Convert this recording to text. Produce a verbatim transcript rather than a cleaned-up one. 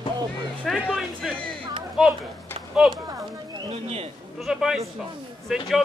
Tego im życzę. Oby, oby. No nie. Proszę Państwa, sędziowie.